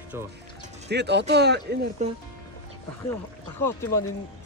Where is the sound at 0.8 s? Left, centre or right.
Right.